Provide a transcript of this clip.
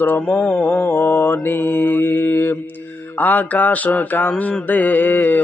আকাশ কান্দে।